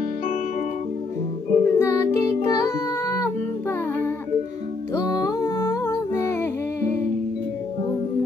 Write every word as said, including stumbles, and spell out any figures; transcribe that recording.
Nakikamba tole.